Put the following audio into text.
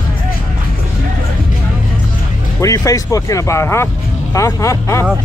What are you Facebooking about, huh? Huh? Huh? Huh?